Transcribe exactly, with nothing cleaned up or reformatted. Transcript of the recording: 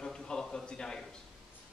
To Holocaust deniers.